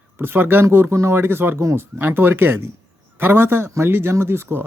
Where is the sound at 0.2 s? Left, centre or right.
Right.